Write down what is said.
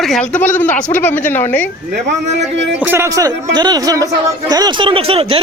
Health బాలేదు, ముందు hospital పంపించండి అవండి. నిబంధనలకు విరుద్ధంగా ఒకసారి ఒకసారి జర ఒకసారి ఉండు. జర ఒకసారి ఉండు, ఒకసారి. జర.